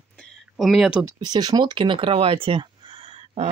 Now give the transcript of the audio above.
У меня тут все шмотки на кровати.